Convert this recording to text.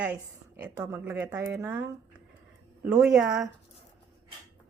Guys, ito, maglagay tayo ng luya.